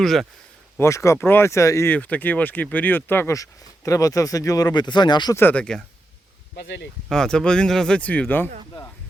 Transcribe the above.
Дуже важка праця, і в такий важкий період також треба це все діло робити. Саня, а що це таке? Базилік. А, це він вже зацвів, так? Да? Да.